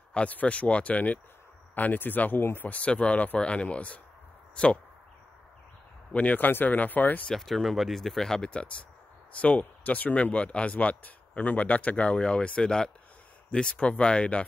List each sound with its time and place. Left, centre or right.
0.1 s speech: left
2.6 s speech: left
6.1 s speech: left
7.2 s speech: centre
8.5 s speech: left